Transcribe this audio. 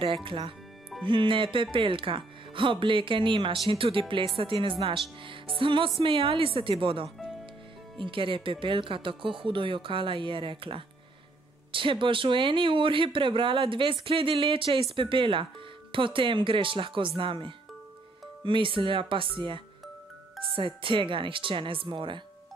Rekla: Ne, Pepelka, obleke nimaš in tudi plesati ne znaš, samo smejali se ti bodo. In ker je Pepelka tako hudo jokala, ji je rekla: Če boš v eni uri prebrala dve skledi leče iz pepela, potem greš lahko z nami. Mislila pa si je: Saj tega nihče ne zmore.